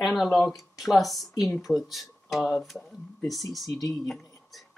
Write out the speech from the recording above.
analog plus input of the CCD unit.